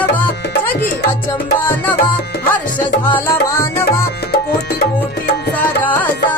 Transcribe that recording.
जगी अचंबा नवा, हर्ष झाला मानवा, कोटी कोटींचा राजा.